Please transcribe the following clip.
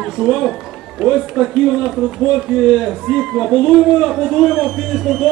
Фінішував. Ось такі у нас розборки. Всіх аплодуємо, аплодуємо, фініш.